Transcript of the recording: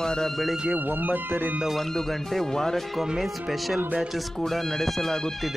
ಬೆಳಿಗ್ಗೆ 9ರಿಂದ 1 ಗಂಟೆ. ವಾರಕ್ಕೊಮ್ಮೆ ಸ್ಪೆಷಲ್ ಬ್ಯಾಚಸ್ ಕೂಡ ನಡೆಸಲಾಗುತ್ತಿದೆ.